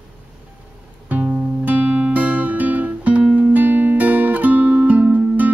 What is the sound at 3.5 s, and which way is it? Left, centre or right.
Music, right.